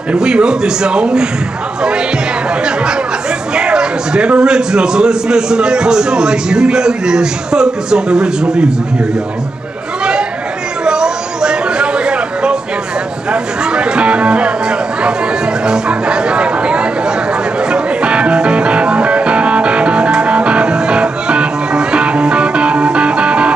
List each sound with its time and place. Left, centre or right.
0.2 s a man's voice: centre
10.9 s a sound: centre
13.3 s music: centre